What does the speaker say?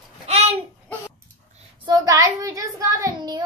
And so guys, we just got a new